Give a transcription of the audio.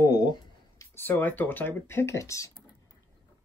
So I thought I would pick it.